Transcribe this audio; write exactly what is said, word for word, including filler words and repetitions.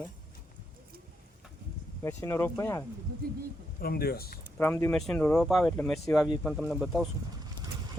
મરચીનો રોપ કઈ આવે? પરમ દિવસ. પરમદી મરચીનો રોપ આવે એટલે મરચી વાવી પણ તમને બતાવશું.